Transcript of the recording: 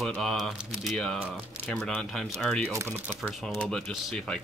Put the camera down at times. I already opened up the first one a little bit just to see if I